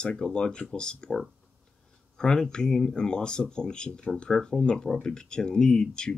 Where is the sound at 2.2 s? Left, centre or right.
Centre.